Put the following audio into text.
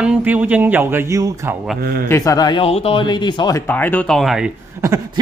標應有嘅要求啊。其實啊，有好多呢啲所謂帶都當係。